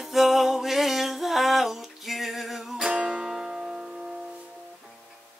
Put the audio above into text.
Or without you.